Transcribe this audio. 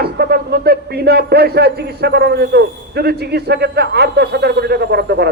হাসপাতালগুলোতে বিনা পয়সায় চিকিৎসা করানো যেত, যদি চিকিৎসা ক্ষেত্রে আর 10,000 কোটি টাকা বরাদ্দ করা।